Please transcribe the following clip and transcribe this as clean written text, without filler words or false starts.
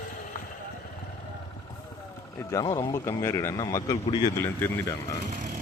ஜனம் ரொம்ப கம்மியாக இருக்குடா. என்ன மக்கள் குடிக்கிறதுலேருந்து தெரிஞ்சிட்டாங்களா?